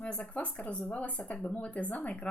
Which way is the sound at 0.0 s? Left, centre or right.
Left.